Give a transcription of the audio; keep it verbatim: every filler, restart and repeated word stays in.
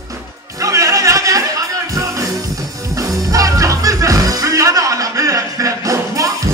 Come here again. Again, Tommy. Watch out, me say, me and all of me ex them, but what?